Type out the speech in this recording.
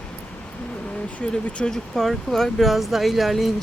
Şöyle bir çocuk parkı var. Biraz daha ilerleyince.